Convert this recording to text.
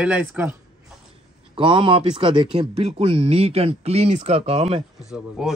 है इसका काम आप इसका देखें, बिल्कुल neat and clean इसका काम है। और।